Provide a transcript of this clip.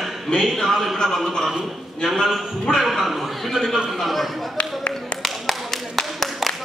Main ആൾ ഇവിടെ വന്ന് പറഞ്ഞു ഞങ്ങൾ കൂടെ ഉണ്ടെന്ന് പറഞ്ഞു. പിന്നെ നിങ്ങൾക്ക് എന്താണ്?